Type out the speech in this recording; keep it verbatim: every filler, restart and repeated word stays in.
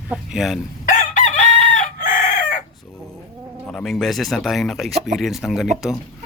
Yan. So, maraming beses na tayong naka-experience ng ganito.